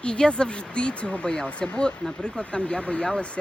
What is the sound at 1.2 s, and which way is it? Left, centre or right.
Speech, centre.